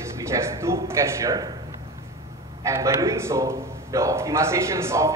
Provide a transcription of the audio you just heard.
Which has two cashier, and by doing so, the optimizations of